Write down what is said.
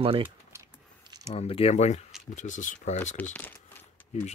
Money on the gambling, which is a surprise because usually.